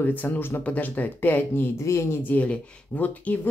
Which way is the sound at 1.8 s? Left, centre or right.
Left.